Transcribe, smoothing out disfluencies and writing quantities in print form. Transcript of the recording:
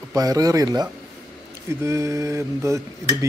പയറ് കറിയല്ല, ഇത് എന്താ, ഇത്.